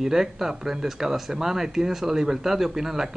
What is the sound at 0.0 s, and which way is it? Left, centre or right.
Speech, centre.